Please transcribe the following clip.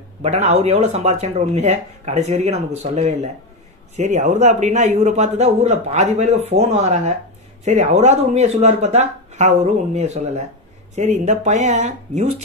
But ஆனால் அவர் எவ்வளோ சம்பாரிச்சேன்ற உண்மையை கடைசி வரைக்கும் நமக்கு சொல்லவே இல்லை. சரி, அவர் தான் அப்படின்னா இவரை பார்த்து தான் ஊரில் பாதி பேருக்கு ஃபோன் வாங்குறாங்க. சரி, அவராவது உண்மையை சொல்லுவார் பார்த்தா அவரும் உண்மையை சொல்லலை. சரி, இந்த பையன் நியூஸ்